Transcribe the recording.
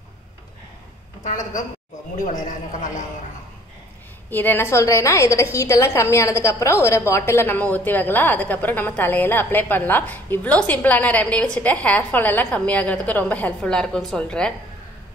തണുത്തൊക്കെ മുടി വളരാനൊക്കെ നല്ലതാണ്. இது என்ன சொல்கிறேன்னா, இதோட ஹீட்டெல்லாம் கம்மியானதுக்கப்புறம் ஒரு பாட்டிலில் நம்ம ஊற்றி வைக்கலாம். அதுக்கப்புறம் நம்ம தலையில் அப்ளை பண்ணலாம். இவ்வளோ சிம்பிளான ரெமடி வச்சுட்டு ஹேர் ஃபால் எல்லாம் கம்மியாகிறதுக்கு ரொம்ப ஹெல்ப்ஃபுல்லாக இருக்கும்னு சொல்கிறேன்.